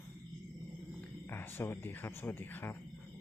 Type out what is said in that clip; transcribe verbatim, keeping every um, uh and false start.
อ่าสวัสดีครับ สวัสดีครับ